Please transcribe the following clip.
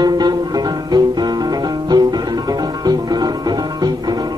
(no speech)